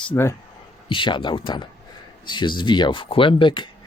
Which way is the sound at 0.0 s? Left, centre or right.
Centre.